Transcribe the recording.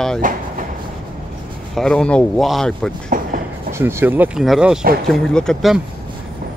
I don't know why, but since they're looking at us, why can't we look at them?